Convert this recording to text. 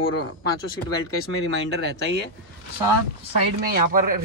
और पांचों seat belt का इसमें रिमाइंडर रहता ही है। साथ साइड में यहाँ पर।